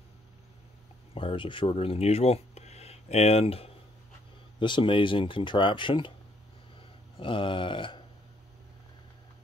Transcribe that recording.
Wires are shorter than usual. And this amazing contraption.